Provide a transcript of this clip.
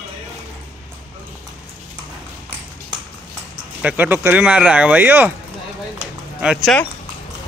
टक्कर टुक्कर भी मार रहा है भाई यो। अच्छा।